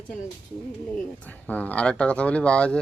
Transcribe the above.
হ্যাঁ, আর একটা কথা বলি বাবা, যে।